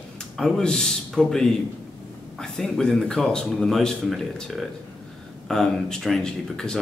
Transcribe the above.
I was probably, I think within the cast, one of the most familiar to it, strangely, because